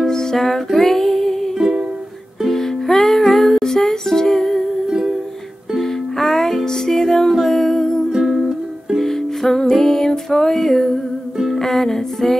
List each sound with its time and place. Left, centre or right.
0.0 s music: centre
2.5 s music: centre
3.6 s music: centre
5.8 s music: centre